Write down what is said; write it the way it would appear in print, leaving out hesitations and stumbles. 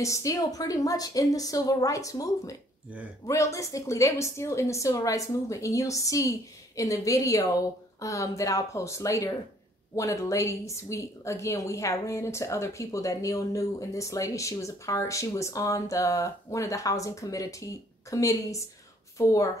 Still pretty much in the civil rights movement. Yeah. Realistically, they were still in the civil rights movement. And you'll see in the video that I'll post later, one of the ladies, we had ran into other people that Neil knew, and this lady, she was on one of the housing committees for